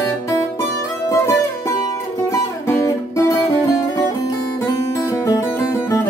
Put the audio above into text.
(no speech)